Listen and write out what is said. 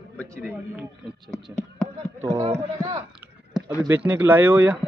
बच्ची देगी। अच्छा, तो अभी बेचने के लाए हो या?